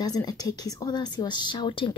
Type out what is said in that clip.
Doesn't take his orders. He was shouting.